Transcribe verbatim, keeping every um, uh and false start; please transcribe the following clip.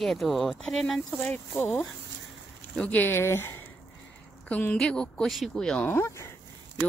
여기에도 타래난초가 있고, 요게 금계국꽃이고요.